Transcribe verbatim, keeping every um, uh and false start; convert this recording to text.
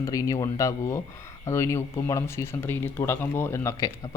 Three ഇനി ഉണ്ടാവുമോ, അതോ ഇനി ഉപ്പും മുളകും സീസൺ ത്രീ ഇനി തുടങ്ങുമോ എന്നൊക്കെ. അപ്പോൾ.